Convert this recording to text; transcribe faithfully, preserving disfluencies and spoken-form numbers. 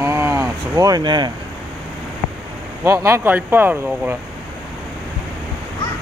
うん、すごいね。わ、なんかいっぱいあるぞ、これ。